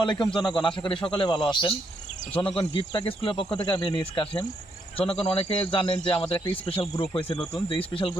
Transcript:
আলাইকুম জনগণ, আশা করি সকলে ভালো আছেন। জনগণ, গিফট প্যাকেজ স্কুলের পক্ষ থেকে আমি নিস কাশেম। জনগণ, অনেকে জানেন যে আমাদের একটা স্পেশাল গ্রুপ হয়েছে নতুন, যে স্পেশাল।